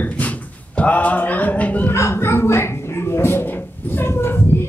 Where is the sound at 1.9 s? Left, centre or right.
Left.